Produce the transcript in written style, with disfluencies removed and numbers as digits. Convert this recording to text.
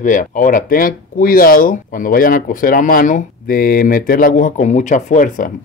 Vean, ahora tengan cuidado cuando vayan a coser a mano de meter la aguja con mucha fuerza.